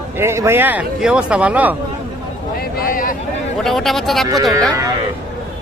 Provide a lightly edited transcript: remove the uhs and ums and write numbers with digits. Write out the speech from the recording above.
এ ভাইয়া, কি অবস্থা, ভালো? ওটা বাচ্চা দাম কত ওটা?